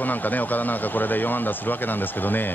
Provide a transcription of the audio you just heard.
なんかね、岡田なんかこれで4安打するわけなんですけどね。